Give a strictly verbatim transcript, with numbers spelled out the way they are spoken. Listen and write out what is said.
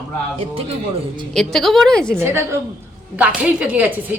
এর থেকেও বড় হয়েছে। এর থেকেও বড় হয়েছিল। সেটা তো গাছেই পেকে গেছে সেই।